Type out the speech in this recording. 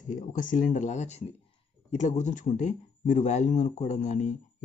ఒక సిలిండర్ లాగా వచ్చింది. ఇట్లా గుర్తుంచుకుంటే మీరు వాల్యూమ్ కనుక్కోవడం కానీ.